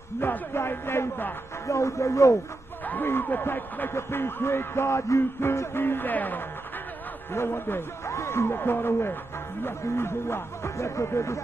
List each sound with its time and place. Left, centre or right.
0.5 s music: left
1.7 s speech: left
2.8 s a sound: left
3.1 s speech: left
3.9 s music: left
5.4 s speech: left
7.3 s music: left
8.5 s speech: left
9.7 s music: left